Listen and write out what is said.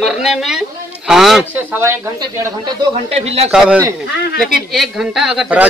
मरने में हाँ। 1 से 1.25 घंटे, 1.5 घंटे, 2 घंटे भी लग सकते हैं, लेकिन 1 घंटा अगर।